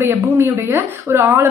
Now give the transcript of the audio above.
பூமியுடைய ஒரு ஆழம்.